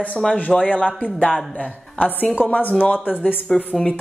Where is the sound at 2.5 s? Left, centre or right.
Left.